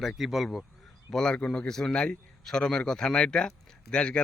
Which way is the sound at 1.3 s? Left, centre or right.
Centre.